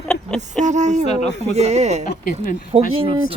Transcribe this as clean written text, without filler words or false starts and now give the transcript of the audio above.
못 살아요. 못 살아, 못 그게 얘는 보긴. 자신 없어.